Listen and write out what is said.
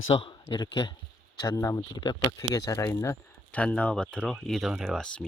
그래서 이렇게 잣나무들이 빽빽하게 자라있는 잣나무 밭으로 이동을 해왔습니다.